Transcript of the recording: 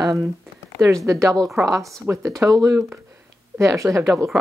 There's the double cross with the toe loop. They actually have double cross.